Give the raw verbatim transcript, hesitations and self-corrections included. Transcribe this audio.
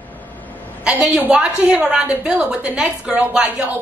And then you're watching him around the villa with the next girl while you're